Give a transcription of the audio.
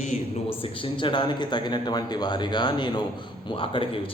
నువ్వు శిక్షించడానికి తగినటువంటి వారిగా నేను అక్కడికి.